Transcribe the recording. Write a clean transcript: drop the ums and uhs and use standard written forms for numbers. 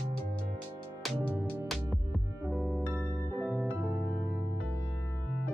(no speech)